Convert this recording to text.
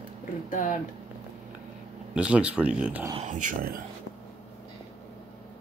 Retard. This looks pretty good. Let me try it.